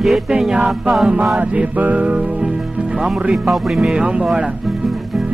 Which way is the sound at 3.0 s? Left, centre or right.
Centre.